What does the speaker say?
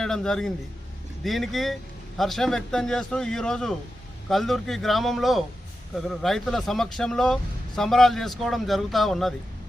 చేయడం జరిగింది. దీనికి హర్షం వ్యక్తం చేస్తూ ఈరోజు కల్దుర్కి గ్రామంలో రైతుల సమక్షంలో సంబరాలు చేసుకోవడం జరుగుతూ ఉన్నది.